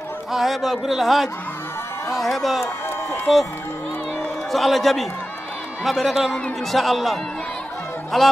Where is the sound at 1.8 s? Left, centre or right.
Left.